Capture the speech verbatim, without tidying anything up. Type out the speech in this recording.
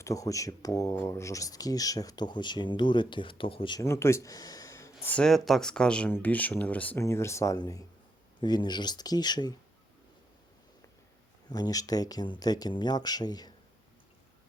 Хто хоче пожорсткіше, хто хоче ендурити, хто хоче. Ну, тобто, це, так скажем, більш універс- універсальний. Він і жорсткіший, аніж Текен. Текен м'якший.